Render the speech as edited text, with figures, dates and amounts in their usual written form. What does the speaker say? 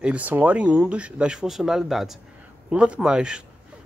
Eles são oriundos das funcionalidades. Quanto mais